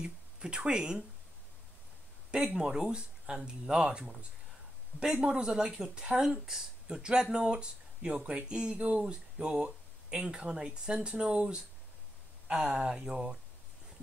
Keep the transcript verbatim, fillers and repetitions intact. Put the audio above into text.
Between big models and large models. Big models are like your tanks, your dreadnoughts, your great eagles, your incarnate sentinels, uh, your